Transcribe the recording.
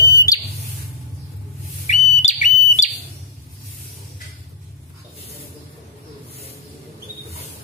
(no speech)